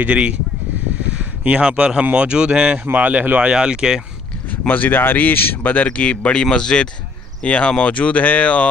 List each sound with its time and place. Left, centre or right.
0.0 s speech: right
1.1 s a sound: right
1.6 s speech: right
2.8 s speech: right
3.3 s speech: right
4.5 s speech: left
5.9 s speech: left
6.4 s speech: centre
7.4 s speech: left